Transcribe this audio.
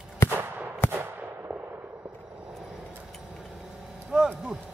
Dur.